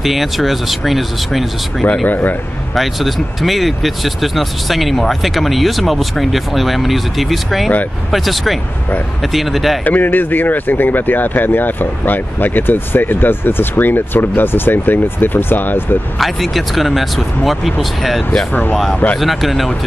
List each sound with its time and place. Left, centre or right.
0.0 s speech: centre
2.0 s speech: left
2.7 s speech: centre
9.8 s speech: left
16.2 s speech: centre
18.5 s speech: left
19.1 s speech: centre